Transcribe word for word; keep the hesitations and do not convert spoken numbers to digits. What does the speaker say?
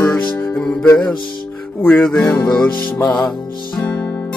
First and best with endless smiles.